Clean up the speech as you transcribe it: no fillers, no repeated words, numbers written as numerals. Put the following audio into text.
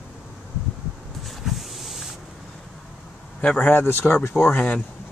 Never had this car beforehand.